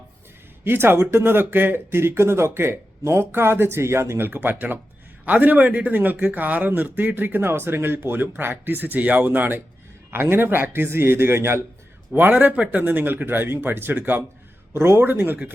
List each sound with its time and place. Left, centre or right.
0.6 s a man's voice: right
4.4 s a man's voice: right
12.4 s a man's voice: right